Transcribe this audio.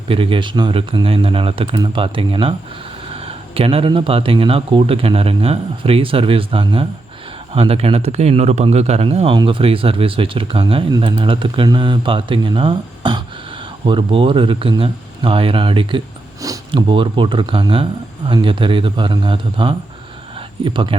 இரிகேஷனும் இருக்குங்க. இந்த நிலத்துக்குன்னு பார்த்தீங்கன்னா கிணறுன்னு பார்த்தீங்கன்னா கூட்டு கிணறுங்க. ஃப்ரீ சர்வீஸ் தாங்க. அந்த கிணத்துக்கு இன்னொரு பங்குக்காரங்க அவங்க ஃப்ரீ சர்வீஸ் வச்சுருக்காங்க. இந்த நிலத்துக்குன்னு பார்த்தீங்கன்னா ஒரு போர் இருக்குங்க. 1000 அடிக்கு போர் போட்டிருக்காங்க. அங்கே தெரியுது பாருங்கள், அதுதான். இப்போ.